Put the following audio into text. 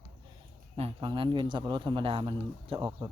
ฝั่งนั้นเป็นสับปะรดธรรมดามันจะออกแบบ